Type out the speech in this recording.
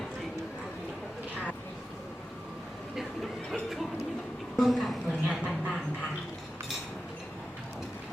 ร่วมกับหน่วยงานต่างๆค่ะ